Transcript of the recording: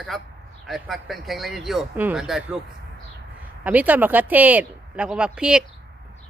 ครับไอ้ผักเป็นแข็งแรงอยู่ อืม มันได้ปลูก มีต้นมะเขือเทศ แล้วก็บักพริก